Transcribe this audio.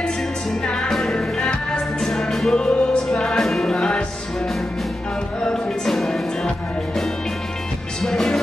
Tonight, and as the time goes by, well, I swear I love you till I die. 'Cause when you